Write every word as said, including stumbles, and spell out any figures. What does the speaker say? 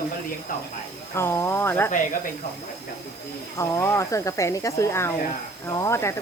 ก็เลี้ยงต่อไป อ๋อแล้ว กาแฟก็เป็นของวัดกับคุณพี่ อ๋อ ส่วนกาแฟนี่ก็ซื้อเอา อ๋อ แต่